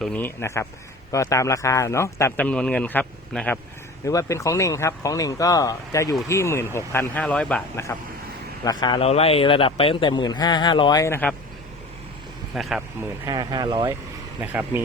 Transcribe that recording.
ตรงนี้นะครับ ก็ตามราคาเนาะตามจำนวนเงินครับนะครับ หรือว่าเป็นของหนึ่งครับของหนึ่งก็จะอยู่ที่ 16,500 บาทนะครับ ราคาเราไล่ระดับไปตั้งแต่ 15,500นะครับ 15,500นะครับมี